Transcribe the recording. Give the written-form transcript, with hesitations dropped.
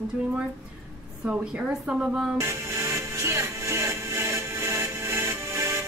To anymore. So here are some of them.